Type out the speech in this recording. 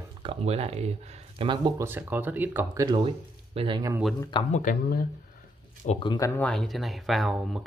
Cộng với lại cái MacBook nó sẽ có rất ít cổng kết nối. Bây giờ anh em muốn cắm một cái ổ cứng gắn ngoài như thế này vào một.